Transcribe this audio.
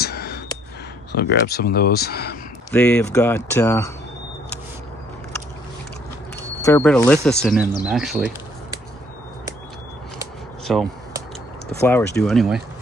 So I'll grab some of those. They've got a fair bit of lithosine in them, actually. So the flowers do anyway.